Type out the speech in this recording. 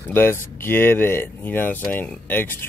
Let's get it. You know what I'm saying? Extra.